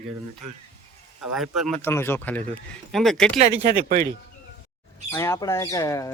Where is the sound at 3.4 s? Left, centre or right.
Right.